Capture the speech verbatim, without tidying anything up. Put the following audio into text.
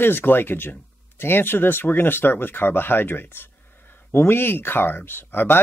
What is glycogen? To answer this, we're going to start with carbohydrates. When we eat carbs, our body